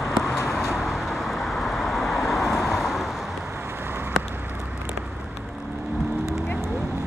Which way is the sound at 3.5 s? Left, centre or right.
Right.